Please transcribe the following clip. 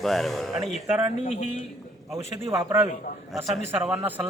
बरं बरं आणि इतरांनी ही औषधी वापरावी असा मी सर्वांना सल्ला.